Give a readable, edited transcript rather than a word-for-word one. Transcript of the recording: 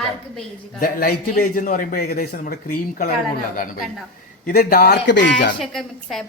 Light beige എന്ന് പറയുമ്പോൾ ഏകദേശം നമ്മുടെ ക്രീം കളർ ഉള്ളതാണ്. കണ്ടോ? ഇത് ഡാർക്ക് ബേജ് ആണ്. ഒക്കെ മിക്സ് ആയ.